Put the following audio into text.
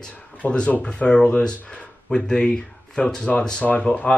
Others will prefer others with the filters either side, but I